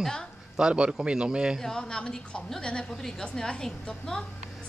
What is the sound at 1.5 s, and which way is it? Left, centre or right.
A woman's voice, centre.